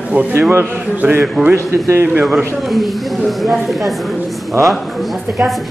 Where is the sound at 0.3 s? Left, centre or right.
Right.